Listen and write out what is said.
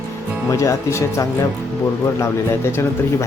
म्हणजे अतिशय चांगल्या बोर्डवर लावलेलं आहे. त्याच्यानंतर ही.